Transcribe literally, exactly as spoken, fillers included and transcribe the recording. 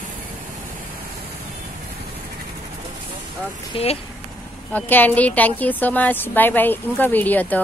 Okay okay అండి, thank you so much. Bye bye. ఇంకో వీడియోతో.